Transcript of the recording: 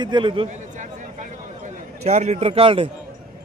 किती दिलं तू? 4 लिटर काढ.